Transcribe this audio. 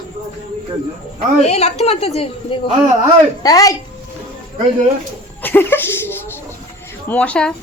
এই লাথি মারতেছে দেখো। এই মশা।